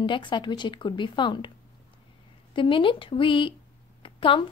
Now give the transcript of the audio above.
Index at which it could be found. The minute we come